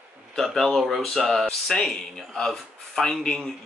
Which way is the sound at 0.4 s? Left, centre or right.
Centre.